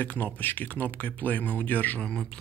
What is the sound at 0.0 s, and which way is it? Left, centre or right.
Speech, left.